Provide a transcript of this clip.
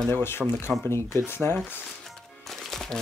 And it was from the company Goodsnax.